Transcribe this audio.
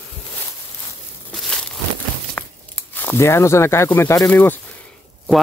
Déjanos en la caja de comentarios, amigos,